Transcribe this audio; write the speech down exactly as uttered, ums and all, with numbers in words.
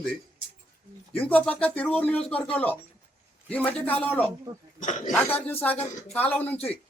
ఇంకో పక్క తిరువూరు నియోజకవర్గంలో ఈ మధ్య కాలంలో నాగార్జున సాగర్ కాలువ నుంచి.